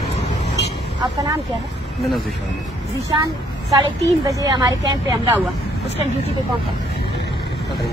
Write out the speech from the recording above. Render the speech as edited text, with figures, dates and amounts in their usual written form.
आपका नाम क्या है? मेरा ज़ीशान। ज़ीशान, 3:30 बजे हमारे कैंप पे हमला हुआ, उस टाइम ड्यूटी पे कौन था?